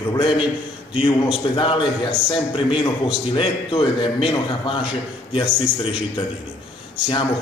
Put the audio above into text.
Problemi di un ospedale che ha sempre meno posti letto ed è meno capace di assistere i cittadini. Siamo